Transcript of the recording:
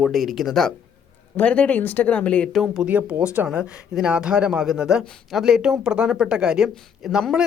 കൊണ്ടേയിരിക്കുന്നത്. വരദയുടെ ഇൻസ്റ്റഗ്രാമിലെ ഏറ്റവും പുതിയ പോസ്റ്റാണ് ഇതിനാധാരമാകുന്നത്. അതിലേറ്റവും പ്രധാനപ്പെട്ട കാര്യം, നമ്മളെ